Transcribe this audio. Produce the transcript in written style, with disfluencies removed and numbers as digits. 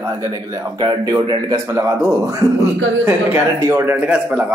करने के लिए। अब क्या डिओड्रेंट का इसमें लगा दो, कह रहे डिओड्रेंट का इसमें लगा।